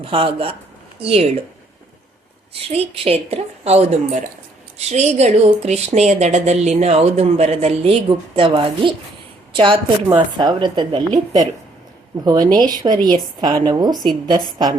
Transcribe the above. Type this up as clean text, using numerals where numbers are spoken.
ಭಾಗ 7. ಶ್ರೀ ಕ್ಷೇತ್ರ ಔದುಂಬರ. ಶ್ರೀಗಳು ಕೃಷ್ಣೆಯ ದಡದಲ್ಲಿನ ಔದುಂಬರದಲ್ಲಿ ಗುಪ್ತವಾಗಿ ಚಾತುರ್ಮಾಸ ವ್ರತದಲ್ಲಿದ್ದರು. ಭುವನೇಶ್ವರಿಯ ಸ್ಥಾನವು ಸಿದ್ಧಸ್ಥಾನ.